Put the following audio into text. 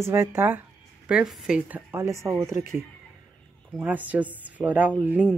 Vai estar perfeita. Olha essa outra aqui, com hastes floral linda.